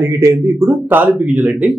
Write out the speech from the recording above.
Heat అయింది. ఇప్పుడు తాలింపు గింజలండి.